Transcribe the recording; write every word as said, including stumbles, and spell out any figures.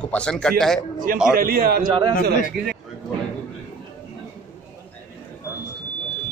को पसंद करता है। और रैली है, जा रहे हैं सर।